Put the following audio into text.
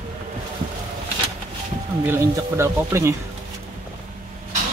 Ambil injek pedal kopling ya.